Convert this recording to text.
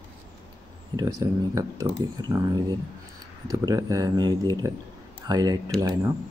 ඊට පස්සේ අපි මේකත් ඕකේ කරනවා මේ විදිහට. එතකොට මේ විදිහට හයිලයිට් වෙලා එනවා.